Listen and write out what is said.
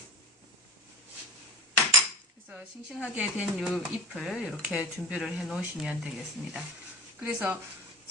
그래서 싱싱하게 된 요 잎을 이렇게 준비를 해 놓으시면 되겠습니다. 그래서